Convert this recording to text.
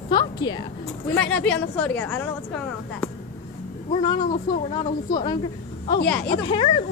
Fuck yeah. We might not be on the float again. I don't know what's going on with that. We're not on the float. We're not on the float. Oh, yeah, apparently.